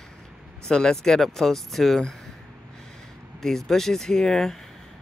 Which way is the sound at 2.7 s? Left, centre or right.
Centre.